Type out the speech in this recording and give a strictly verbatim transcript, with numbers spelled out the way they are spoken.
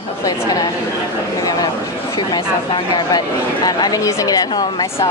Hopefully it's gonna, maybe I'm gonna prove myself wrong here, but um, I've been using it at home myself.